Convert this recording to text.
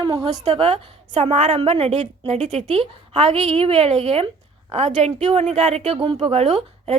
ಮಹೋತ್ಸವ ಸಮಾರಂಭ ನಡಿತೈತಿ. ಹಾಗೆ ಈ ವೇಳೆಗೆ ಜಂಟಿ ಹೊಣೆಗಾರಿಕೆ ಗುಂಪುಗಳು.